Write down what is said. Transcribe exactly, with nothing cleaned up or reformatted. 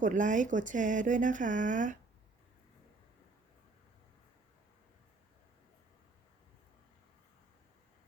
กดไลค์ กดแชร์ด้วยนะคะ